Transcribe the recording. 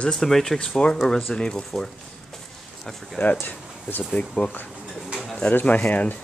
Is this the Matrix 4 or Resident Evil 4? I forgot. That is a big book. That is my hand.